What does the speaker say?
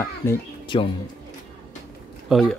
2009年2月。